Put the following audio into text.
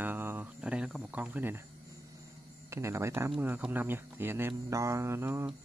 Ở đây nó có một con cái này nè, cái này là 7805 nha. Thì anh em đo nó.